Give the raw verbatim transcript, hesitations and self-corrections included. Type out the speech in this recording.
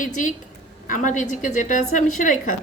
রিজিক, আমার রিজিকে যেটা আছে আমি সেটাই খাচ্ছি।